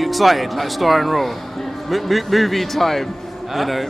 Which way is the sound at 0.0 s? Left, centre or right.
Centre.